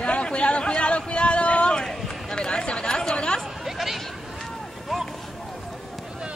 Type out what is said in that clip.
Cuidado, cuidado, cuidado, cuidado. Ya verás, ya verás, ya verás.